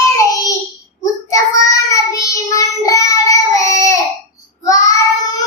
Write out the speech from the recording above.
முஸ்தபா நபி மன்றாடவே வாரும்.